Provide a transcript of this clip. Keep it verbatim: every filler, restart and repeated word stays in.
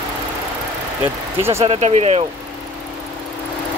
Quise hacer este video.